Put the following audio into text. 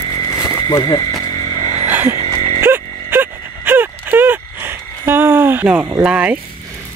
บ่แท้ น้องหลาย